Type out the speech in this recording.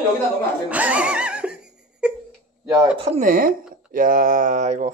여기다 넣으면 안 되는구나. 야, 탔네. 야, 이거.